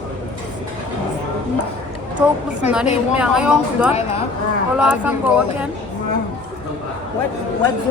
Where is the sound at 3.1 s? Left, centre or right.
Centre.